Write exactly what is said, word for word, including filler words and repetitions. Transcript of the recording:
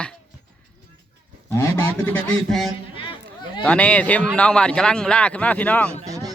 เอาบาปัจจุบันนี้ทาง ตอนนี้ทีมน้องบาดกำลังลากขึ้นมาพี่น้อง ไปทาง